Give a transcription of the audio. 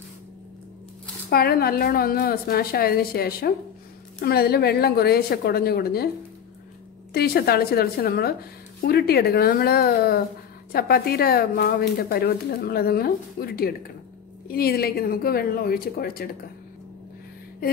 പഴം നല്ലോണം ഒന്ന് സ്മാഷ് ആയതിന് ശേഷം നമ്മളതിൽ വെള്ളം കുറേശ്ശെ കുടഞ്ഞ് കുടഞ്ഞ് തീശ തളിച്ച് തളിച്ച് നമ്മൾ ഉരുട്ടിയെടുക്കണം. നമ്മൾ ചപ്പാത്തിയുടെ മാവിന്റെ പരുവത്തിൽ നമ്മളതങ്ങ് ഉരുട്ടിയെടുക്കണം. ഇനി ഇതിലേക്ക് നമുക്ക് വെള്ളം ഒഴിച്ച് കുഴച്ചെടുക്കാം.